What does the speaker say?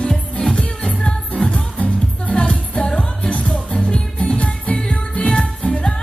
Если сразу кровь, сохранить здоровье, чтоб применяйте люди.